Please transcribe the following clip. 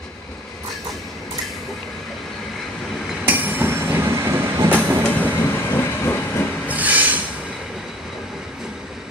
(no speech)